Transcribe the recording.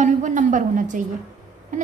वो नंबर होना चाहिए, है ना।